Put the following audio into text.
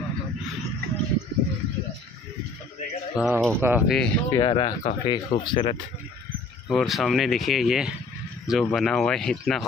वाह, काफ़ी प्यारा, काफ़ी खूबसूरत। और सामने देखिए ये जो बना हुआ है इतना।